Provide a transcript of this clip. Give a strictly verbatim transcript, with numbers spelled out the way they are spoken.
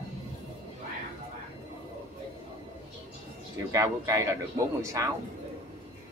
Chiều cao của cây là được bốn mươi sáu.